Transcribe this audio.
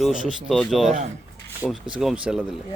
সুস্থ, জ্বর কিছু কমছে আল্লাহ দিলে।